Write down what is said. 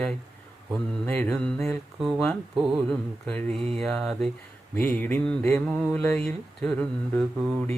ഒന്നെഴുന്നേൽക്കുവാൻ പോലും കഴിയാതെ വീടിന്റെ മൂലയിൽ ചുരുണ്ടുകൂടി.